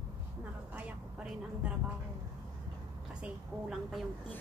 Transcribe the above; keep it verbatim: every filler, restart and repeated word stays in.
Nakakaya ko pa rin ang trabaho. Kasi kulang pa yung.